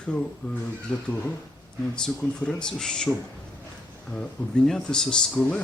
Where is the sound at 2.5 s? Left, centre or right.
Centre.